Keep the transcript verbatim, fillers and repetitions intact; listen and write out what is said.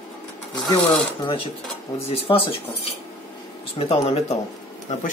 Сделаю, значит, вот здесь фасочку, то есть металл на металл. Опущу.